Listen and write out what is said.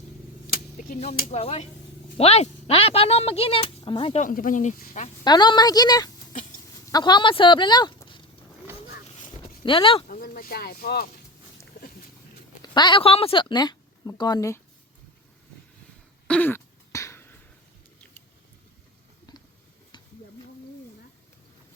ไปกินนมดีกว่าเว้ย ว้ายมาเปล่านมมากินนะเอามาเจ้าจะไปยังดีเปล่านมมาให้กินนะ เอาของมาเสิร์ฟเลยเร็ว เร็วเร็ว เอาเงินมาจ่ายพ่อ ไปเอาของมาเสิร์ฟเนี่ยมาก่อนดิ อย่ามองงูนะ